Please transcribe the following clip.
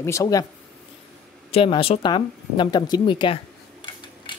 76g. Cho em mã số 8 590k.